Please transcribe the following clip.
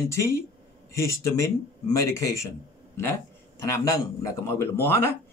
Anti histamine medication ណា ថ្នាំហ្នឹងណា កុំឲ្យវាលមាស់ណា។